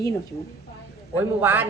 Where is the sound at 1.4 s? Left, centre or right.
Centre.